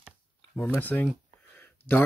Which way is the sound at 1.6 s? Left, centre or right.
Left.